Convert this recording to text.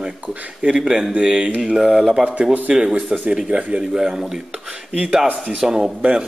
Ecco, e riprende la parte posteriore questa serigrafia di cui avevamo detto. I tasti sono ben